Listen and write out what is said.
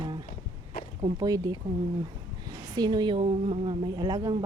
Kung pwede, kung sino yung mga may alagang